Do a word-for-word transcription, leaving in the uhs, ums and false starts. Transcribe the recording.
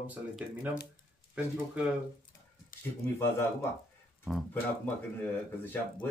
Să le terminăm, pentru că... Știi cum e faza acum? Mm. Până acum când, când ziceam, bă,